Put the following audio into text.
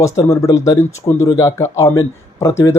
వస్త్రమును బిడ్డలు ధరించుకుందురుగాక. ఆమెన్. ప్రతి విధ.